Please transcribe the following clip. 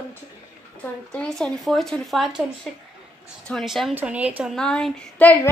22, 23, 24, 25, 26, 27, 28, 29, 30.